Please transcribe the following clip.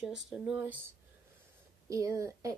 Just a nice, yeah,